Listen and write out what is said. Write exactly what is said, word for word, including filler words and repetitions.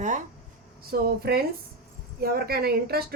So friends, ఎవరికైనా interest.